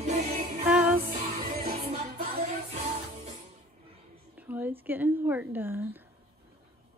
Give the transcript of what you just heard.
House. Troy's getting his work done.